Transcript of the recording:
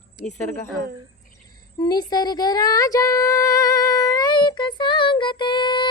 निसर्ग हा. निसर्ग राजा ऐक सांगते.